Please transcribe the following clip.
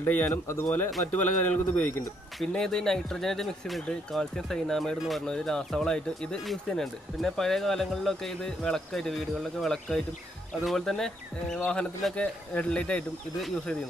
ചെയ്യാനും അതുപോലെ മറ്റു പല കാര്യങ്ങൾക്കും ഇത് ഉപയോഗിക്കുന്നുണ്ട്. പിന്നെ ഇത് നൈട്രജനായിട്ട് മിക്സ് ചെയ്തിട്ട് കാൽസ്യം സൈനാമൈഡ് എന്ന് പറഞ്ഞ ഒരു രാസവളമായിട്ട് ഇത് യൂസ് ചെയ്യുന്നുണ്ട്. പിന്നെ പഴയ കാലങ്ങളിലൊക്കെ ഇത് വിളക്കായിട്ട്, വീടുകളിലൊക്കെ വിളക്കായിട്ടും അതുപോലെ തന്നെ വാഹനത്തിനൊക്കെ ഹെഡ്ലൈറ്റായിട്ടും ഇത് യൂസ് ചെയ്തിരുന്നു.